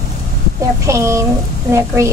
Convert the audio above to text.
Their pain and their grief.